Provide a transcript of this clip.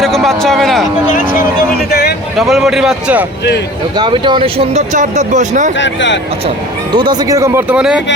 এরকম বাচ্চা হবে না, ডবল বডির বাচ্চা। গাভিটা অনেক সুন্দর, 4 দাঁত বয়স না? আচ্ছা, দুধ আছে কিরকম বর্তমানে?